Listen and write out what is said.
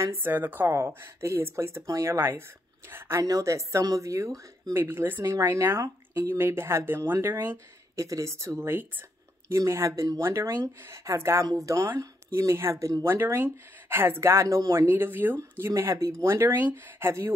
Answer the call that he has placed upon your life. I know that some of you may be listening right now, and you may have been wondering if it is too late. You may have been wondering, has God moved on? You may have been wondering, has God no more need of you? You may have been wondering, have you